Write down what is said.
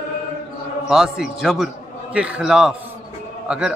फासिक जबर के ख़िलाफ़ अगर।